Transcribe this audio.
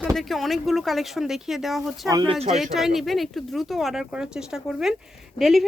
আপনাদেরকে অনেকগুলো কালেকশন দেখিয়ে দেওয়া হচ্ছে, আপনারা যেটাই নেবেন একটু দ্রুত অর্ডার করার চেষ্টা করবেন। ডেলিভারি।